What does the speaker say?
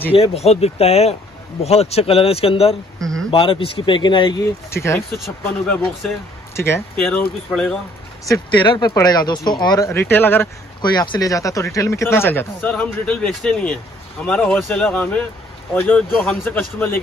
ये बहुत बिकता है, बहुत अच्छे कलर है इसके अंदर। 12 पीस की पैकिंग आएगी। ठीक है। 156 रुपये बॉक्स है। ठीक है। 13 रुपीस पड़ेगा। सिर्फ 13 रुपये पड़ेगा दोस्तों। और रिटेल अगर कोई आपसे ले जाता है तो रिटेल में कितना चल जाता है? सर हम रिटेल बेचते नहीं है, हमारा होलसेल का काम है। और जो हमसे कस्टमर लेके